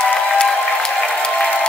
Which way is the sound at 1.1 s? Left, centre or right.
Left.